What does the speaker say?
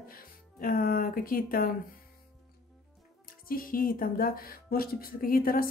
какие-то стихи, там, да, можете писать какие-то